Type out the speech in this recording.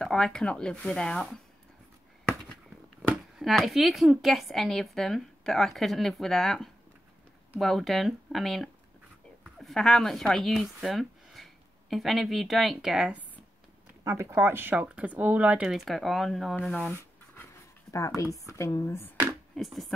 That I cannot live without. Now, if you can guess any of them that I couldn't live without, well done. I mean, for how much I use them, if any of you don't guess, I'll be quite shocked, because all I do is go on and on and on about these things. It's just